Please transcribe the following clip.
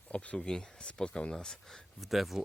Obsługi spotkał nas w DW.